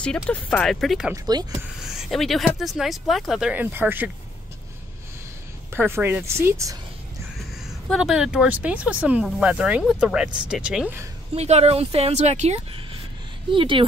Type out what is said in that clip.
Seat up to 5 pretty comfortably. And we do have this nice black leather and perforated seats. A little bit of door space with some leathering with the red stitching. We got our own fans back here. You do